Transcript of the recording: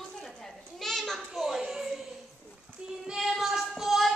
Ljuta na tebe. Nemam pojma. Ti nemaš pojma.